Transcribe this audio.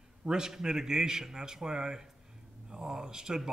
Risk mitigation. That's why I stood